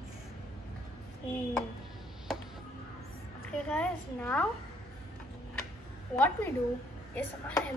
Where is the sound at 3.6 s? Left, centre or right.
Centre.